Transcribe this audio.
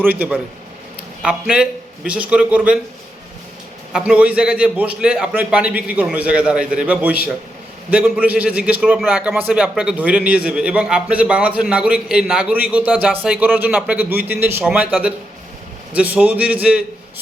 হইতে পারে। আপনি বিশেষ করে করবেন, আপনি ওই জায়গায় যে বসলে আপনি ওই পানি বিক্রি করবেন ওই জায়গায় দাঁড়াই দাঁড়িয়ে বা বৈশা দেখবেন পুলিশ এসে জিজ্ঞেস করবো আপনার আকামা আছে, আপনাকে ধরে নিয়ে যাবে। এবং আপনি যে বাংলাদেশের নাগরিক, এই নাগরিকতা যাচাই করার জন্য আপনাকে 2-3 দিন সময় তাদের যে সৌদির যে